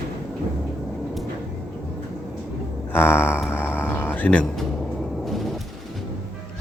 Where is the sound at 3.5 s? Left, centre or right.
Left.